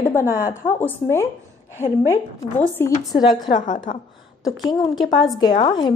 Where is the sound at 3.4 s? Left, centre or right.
Left.